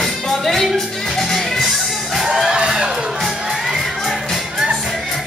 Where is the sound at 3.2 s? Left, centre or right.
Centre.